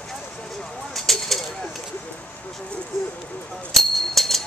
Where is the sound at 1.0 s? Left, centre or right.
Centre.